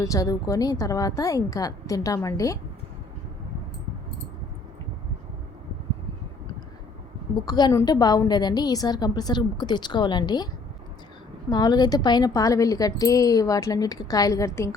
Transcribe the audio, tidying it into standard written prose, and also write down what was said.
చదువుకొని తర్వాత ఇంకా తింటామండి. బుక్ కానీ ఉంటే బాగుండేదండి. ఈసారి కంపల్సరీ బుక్ తెచ్చుకోవాలండి. మామూలుగా అయితే పైన పాల వెల్లి కట్టి వాటిలన్నిటికీ కాయలు కడితే ఇంకా.